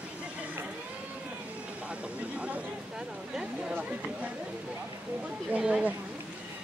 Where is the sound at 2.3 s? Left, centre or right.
Right.